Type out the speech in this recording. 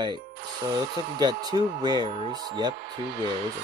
Alright, so it looks like we got two rares. Yep, two rares.